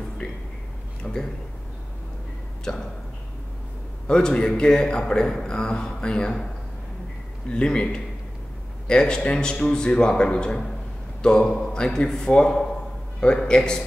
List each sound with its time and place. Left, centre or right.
1.0 s speech: left
4.1 s a man's voice: centre